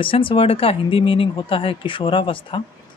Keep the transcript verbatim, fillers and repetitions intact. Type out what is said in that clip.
Adolescence word का Hindi meaning होता है किशोरावस्था।